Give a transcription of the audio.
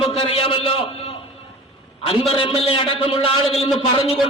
നമുക്കറിയാമല്ലോ, അൻവർ MLA അടക്കമുള്ള ആളുകൾ ഇന്ന് പറഞ്ഞുകൊണ്ട്.